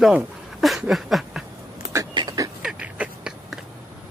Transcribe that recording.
Down.